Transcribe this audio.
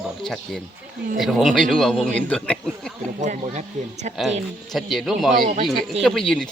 บอกชัดเจน แต่ผมไม่รู้ว่าผมเห็นตัวไหน หลวงพ่อบอกชัดเจน ชัดเจน ชัดเจนรู้มองยิ่งก็ไปยืน